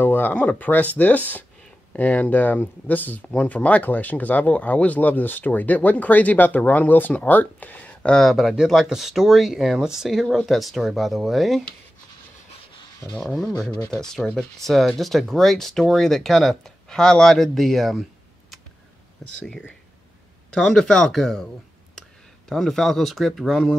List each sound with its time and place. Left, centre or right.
0.0 s a sound: left
0.4 s speech: left
3.3 s speech: left
8.2 s speech: centre
13.2 s speech: centre
19.2 s speech: centre
20.5 s speech: centre
22.5 s speech: centre